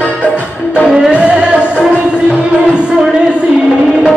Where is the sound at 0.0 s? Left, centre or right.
Left.